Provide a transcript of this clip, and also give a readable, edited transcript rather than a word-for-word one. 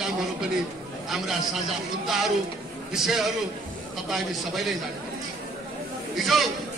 कामहरू पनि हाम्रा साझा मुद्दाहरू, विषयहरू तपाईँले सबैले जान्नुहुन्छ। हिजो।